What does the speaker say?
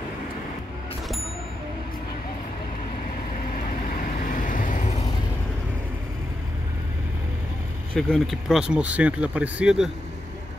Chegando aqui próximo ao centro da Aparecida.